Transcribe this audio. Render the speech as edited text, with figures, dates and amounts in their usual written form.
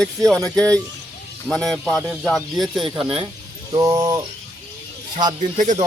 দেখছি অনেকেই মানে পাটের জাগ দিয়েছে এখানে। তো 7 দিন থেকে